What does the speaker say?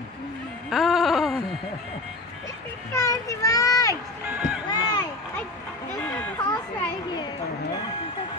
Oh. This is right. There's a pulse right here. There's a